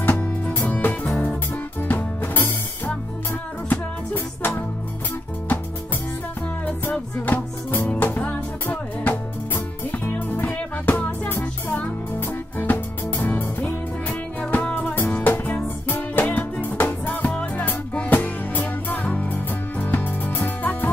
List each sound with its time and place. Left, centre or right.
0.0 s music: left
3.6 s music: left
6.6 s music: left